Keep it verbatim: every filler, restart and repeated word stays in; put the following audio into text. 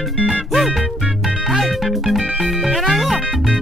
Hu! Ai! Erango.